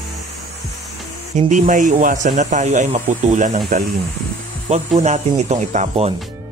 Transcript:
Hindi maiiwasan na tayo ay maputulan ng talim. Huwag po natin itong itapon.